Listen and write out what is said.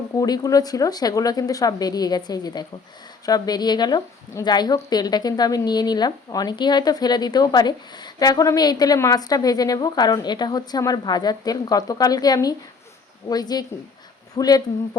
গুঁড়িগুলো ছিল সেগুলো কিন্তু সব বেরিয়ে গেছে। এই যে দেখো সব বেরিয়ে গেল। যাই হোক, তেলটা কিন্তু আমি নিয়ে নিলাম, অনেকেই হয়তো ফেলে দিতেও পারে। তো এখন আমি এই তেলে মাছটা ভেজে নেব, কারণ এটা হচ্ছে আমার ভাজার তেল। গতকালকে আমি ওই যে ফুলের